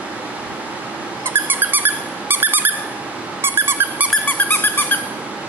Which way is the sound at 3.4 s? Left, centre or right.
Right.